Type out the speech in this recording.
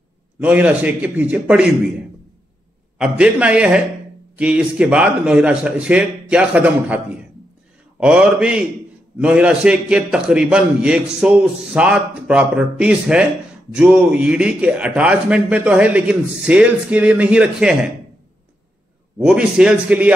नौहेरा शेख के पीछे पड़ी हुई है। अब देखना यह है कि इसके बाद नौहेरा शेख क्या कदम उठाती है। और भी नौहेरा शेख के तकरीबन 107 प्रॉपर्टीज है जो ईडी के अटैचमेंट में तो है, लेकिन सेल्स के लिए नहीं रखे हैं। वो भी सेल्स के लिए।